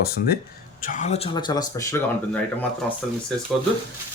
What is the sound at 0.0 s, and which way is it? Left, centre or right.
Speech, left.